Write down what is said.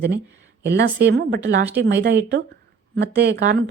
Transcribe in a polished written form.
ಎಲ್ಲ same, but ಲಾಸ್ಟಿಗೆ ಮೈದಾ ಹಿಟ್ಟು ಮತ್ತು ಕಾರ್ನ್.